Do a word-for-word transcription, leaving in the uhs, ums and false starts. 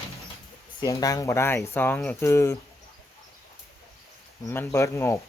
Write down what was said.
เสียงดังบ่ได้สองก็คือ มันเบิดงบ